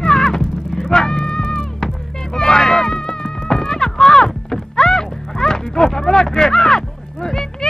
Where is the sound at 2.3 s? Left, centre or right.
Centre.